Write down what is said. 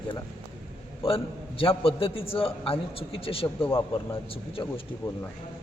केला. पण ज्या पद्धतीचं आणि चुकीचे शब्द वापरणं, चुकीच्या गोष्टी बोलणं.